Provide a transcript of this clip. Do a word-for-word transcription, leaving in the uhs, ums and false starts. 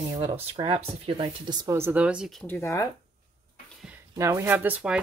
Any little scraps, if you'd like to dispose of those, you can do that. Now we have this wide